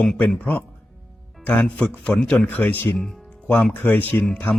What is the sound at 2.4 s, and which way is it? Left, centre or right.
Speech, left.